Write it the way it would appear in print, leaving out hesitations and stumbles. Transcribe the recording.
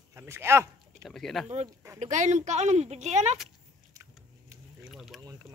Tamis kayo. Tamis kayo na. Dugay nung kaon ng bidli ano. Di mo bangon ka.